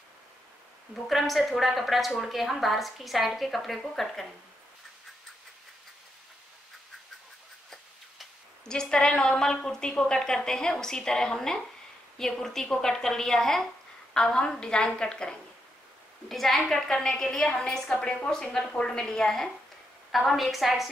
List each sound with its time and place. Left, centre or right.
1.1 s a woman's voice: centre
8.6 s a woman's voice: centre
16.3 s a woman's voice: centre